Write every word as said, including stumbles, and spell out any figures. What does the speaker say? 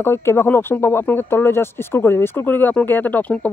কেইবাখনো অপশ্যন পাব। আপোনালোকে তললৈ জাষ্ট স্ক্ৰল কৰি দিব। স্ক্ৰল কৰি গৈ আপোনালোকে ইয়াত এটা অপশ্যন পাব।